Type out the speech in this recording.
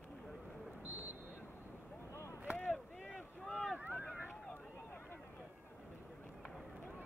Dave, Sean!